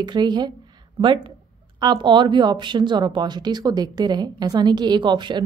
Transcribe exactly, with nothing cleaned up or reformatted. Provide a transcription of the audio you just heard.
दिख रही है, बट आप और भी ऑप्शंस और अपॉर्चुनिटीज़ को देखते रहें। ऐसा नहीं कि एक ऑप्शन।